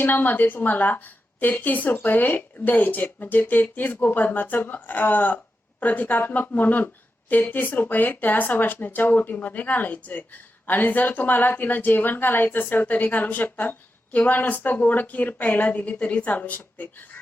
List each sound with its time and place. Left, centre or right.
0.0 s a woman's voice: left